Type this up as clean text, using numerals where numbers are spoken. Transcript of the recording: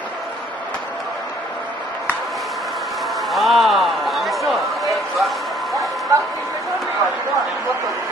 Ah, I'm sure.